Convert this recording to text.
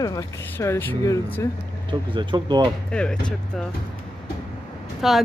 Bak şöyle şu görüntü. Çok güzel, çok doğal. Evet, çok doğal.